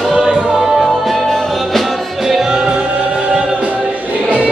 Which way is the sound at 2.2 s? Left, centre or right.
Centre.